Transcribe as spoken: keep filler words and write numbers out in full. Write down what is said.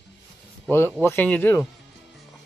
What, what can you do?